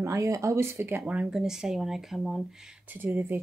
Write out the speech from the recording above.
I always forget what I'm going to say when I come on to do the video.